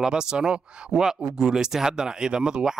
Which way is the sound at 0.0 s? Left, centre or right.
Centre.